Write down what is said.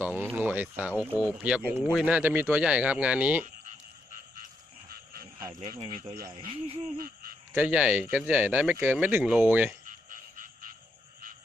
2หน่วยสามโอ้โหเพียบโอ้ยน่าจะมีตัวใหญ่ครับงานนี้ ไข่เล็กไม่มีตัวใหญ่ ก็ใหญ่ได้ไม่เกินไม่ถึงโลไง